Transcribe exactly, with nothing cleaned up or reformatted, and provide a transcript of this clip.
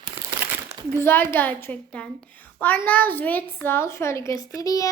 Güzel gerçekten. Varna Zwetsal, şöyle göstereyim.